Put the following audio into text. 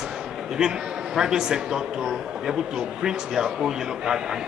even private sector to be able to print their own yellow card and